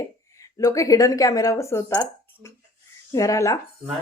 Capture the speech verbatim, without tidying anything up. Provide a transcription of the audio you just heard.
लोक hidden camera बसवतात घराला. नाही.